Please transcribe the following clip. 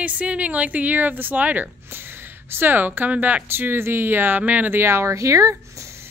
Seeming like the year of the slider. So, coming back to the man of the hour here.